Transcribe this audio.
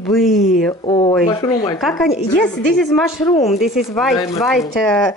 Грибы. Ой. Mushroom, I Как они? Yes, this is mushroom. This is white, Dry white.